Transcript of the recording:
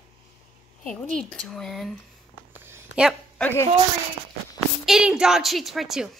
Hey, what are you doing? Yep, okay. Corey. Eating dog treats part 2.